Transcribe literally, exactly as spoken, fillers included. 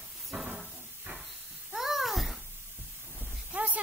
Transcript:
Zero. Oh, that was.